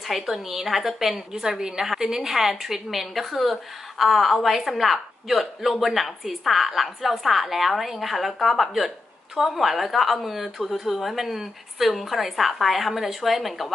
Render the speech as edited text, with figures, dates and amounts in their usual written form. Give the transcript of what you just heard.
ใช้ตัวนี้นะคะ จะเป็น Eucerin นะคะ Thinning Hair Treatment ก็คือเอาไว้สำหรับหยดลงบนหนังศีรษะหลังที่เราสระแล้วนั่นเองค่ะแล้วก็แบบหยดทั่วหัวแล้วก็เอามือถูๆๆให้มันซึมเข้าหนังศีรษะไปนะคะมันจะช่วยเหมือนกับ